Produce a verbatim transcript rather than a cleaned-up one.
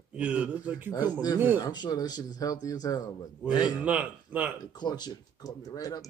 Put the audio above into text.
Yeah, that's like cucumber That's different. Mint. I'm sure that shit is healthy as hell, but well, damn, not, not. It caught you, caught me right up.